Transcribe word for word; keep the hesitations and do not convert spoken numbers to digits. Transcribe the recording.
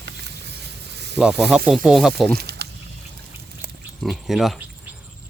รอบของเขาโป่งๆครับผม นี่เห็นปะ